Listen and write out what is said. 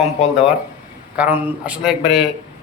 কম্বল দেওয়ার, কারণ আসলে একবারে।